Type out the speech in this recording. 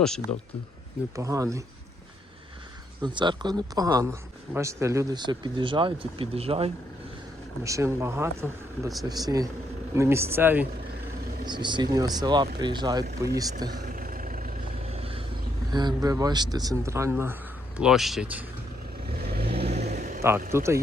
Хороший доктор, непоганий. Ну, церква непогана. Бачите, люди все під'їжджають і під'їжджають. Машин багато, бо це всі не місцеві. З сусіднього села приїжджають поїсти. Як ви бачите, центральна площадь. Так, тут.